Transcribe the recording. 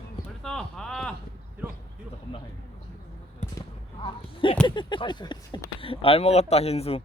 걸렸어. 아, 뒤로 뒤로. 겁나 하네. 알 먹었다, 현수.